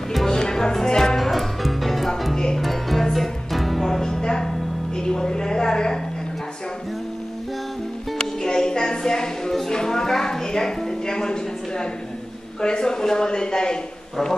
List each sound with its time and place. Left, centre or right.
0.1 s music: centre
2.3 s music: centre
2.6 s music: centre
4.9 s a sound: centre
8.2 s music: centre
9.7 s a sound: centre
12.6 s speech: centre